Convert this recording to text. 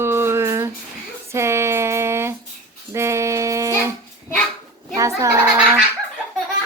둘, 셋, 넷, 다섯.